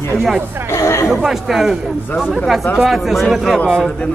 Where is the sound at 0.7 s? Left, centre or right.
Left.